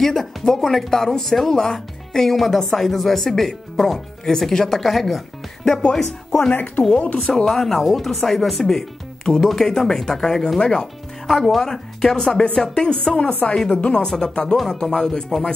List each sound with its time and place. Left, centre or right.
0.0 s speech: centre
5.7 s speech: left
5.9 s speech: centre
7.0 s speech: left
7.4 s speech: centre
11.2 s a woman's voice: centre; by 14.0 s left
14.0 s speech: centre